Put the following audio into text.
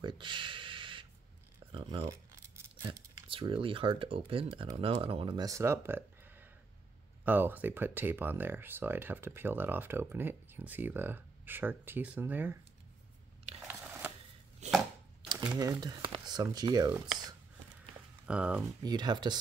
Which, I don't know, it's really hard to open. I don't know, I don't want to mess it up, but oh, they put tape on there, so I'd have to peel that off to open it. You can see the shark teeth in there. And some geodes. You'd have to